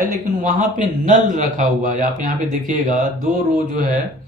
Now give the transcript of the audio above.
लेकिन वहां पे नल रखा हुआ है। आप यहाँ पे देखिएगा दो रो जो है।